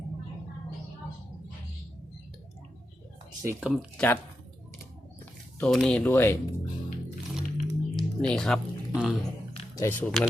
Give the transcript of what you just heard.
สิกำจัด ตัวนี้ด้วย นี่ครับ ใส่สูตรมา